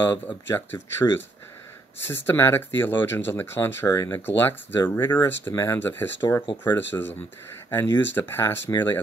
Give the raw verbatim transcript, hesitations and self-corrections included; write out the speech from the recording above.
Of objective truth. Systematic theologians, on the contrary, neglect the rigorous demands of historical criticism and use the past merely as